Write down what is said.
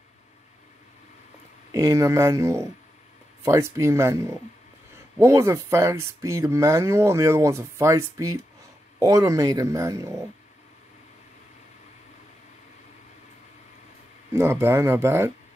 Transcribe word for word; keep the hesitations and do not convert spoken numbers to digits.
In a manual, five-speed manual. One was a five-speed manual and the other one's a five-speed automated manual. Not bad, not bad.